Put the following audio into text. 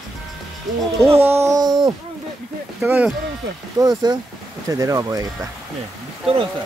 오! 잠깐만요. 떨어졌어요? 제가 내려와 봐야겠다. 네, 떨어졌어요.